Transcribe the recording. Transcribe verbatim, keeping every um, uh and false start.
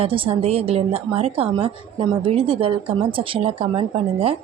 ஏதாவது சந்தேகங்கள் இருந்தால் மறக்காமல் நம்ம விழுதுகள் கமெண்ட் செக்ஷனில் கமெண்ட் பண்ணுங்கள்.